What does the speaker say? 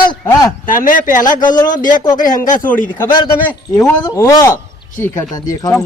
હા. તમે પેલા ગલોમાં બે કોકરી હંગા છોડી હતી, ખબર તમે? એવું હતું? ઓહો. શી કરતા દેખાવ.